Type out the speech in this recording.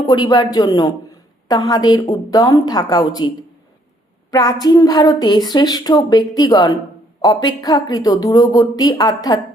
করিবার জন্য তাহাদের উদ্যম থাকা উচিত। প্রাচীন ভারতে শ্রেষ্ঠ ব্যক্তিগণ অপেক্ষাকৃত দূরবর্তী।